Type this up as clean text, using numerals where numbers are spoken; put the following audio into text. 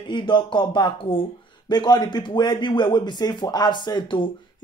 E don come back o. Make all the people wey anywhere wey be say for absent o.